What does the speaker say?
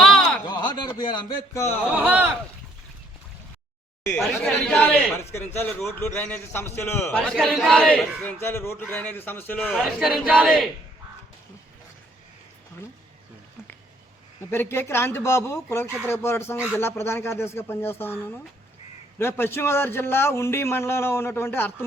జోహార్ doctor BR Ambedkar. పరిష్కరించాలి రోడ్లు drainage సమస్యలు. పరిష్కరించాలి రోడ్లు డ్రైనేజీ సమస్యలు. నా పేరు కె క్రాంతిబాబు, కులక్షత్రియ పోరాట సంఘం జిల్లా ప్రధాన కార్యదర్శిగా పనిచేస్తా ఉన్నాను. రేపు పశ్చిమ గోదావరి జిల్లా ఉండి మండలంలో ఉన్నటువంటి అర్థ